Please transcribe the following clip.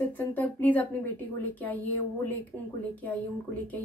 सत्संग तक प्लीज़ अपनी बेटी को लेके आइए, वो ले उनको लेके आइए, उनको लेके आइए।